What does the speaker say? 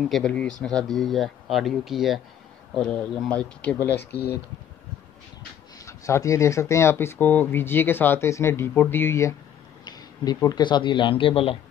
Cable भी इसमें साथ दी हुई है, ऑडियो की है और ये माइक की केबल है इसकी एक। साथ ये देख सकते हैं आप, इसको VGA के साथ इसने डीपोर्ट दी हुई है, डीपोर्ट के साथ ये लैन केबल है।